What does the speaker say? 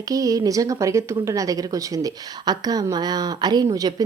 నిజంగా పరిగెత్తుకుంటూ నా దగ్గరికి వచ్చింది. అక్క, అరే నువ్వు చెప్పింది.